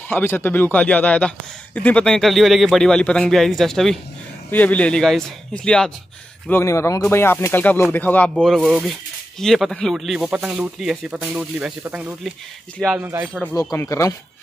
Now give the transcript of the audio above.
अभी छत पे बिल्कुल खाली आता आया था, इतनी पतंगें कर ली और एक बड़ी वाली पतंग भी आई थी जस्ट अभी, तो ये भी ले ली गाइस। इसलिए आज ब्लॉग नहीं बना रहा हूँ कि भाई आपने कल का ब्लॉग देखा होगा, आप बोर हो गए, ये पतंग लूट ली, वो पतंग लूट ली, ऐसी पतंग लूट ली, वैसी पतंग लूट ली। इसलिए आज मैं गाइस थोड़ा ब्लॉग कम कर रहा हूँ।